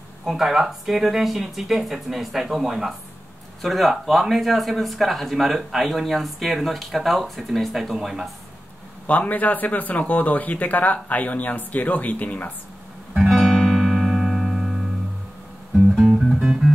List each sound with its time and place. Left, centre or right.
0.2 s speech: centre
9.0 s speech: left
13.3 s music: centre
16.0 s music: centre